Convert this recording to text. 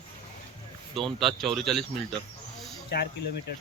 2 तास 44 मिनिटं. 4 किलोमीटर.